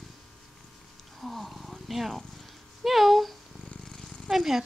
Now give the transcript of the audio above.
Oh, now I'm happy.